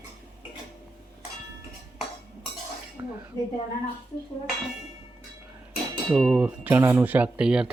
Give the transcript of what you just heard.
તો ચણાનું શાક તૈયાર.